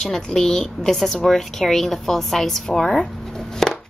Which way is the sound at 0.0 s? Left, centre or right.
Centre.